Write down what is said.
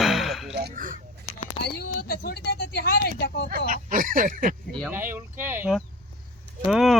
आयु, ते छोड़ी दे तो तिहार ही देखो तो। नहीं उनके। हाँ।